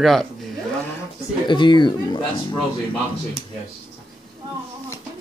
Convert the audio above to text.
Forgot. If you That's Rosie, Momsy, yes.